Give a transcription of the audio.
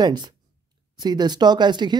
Friends, see the stochastic here.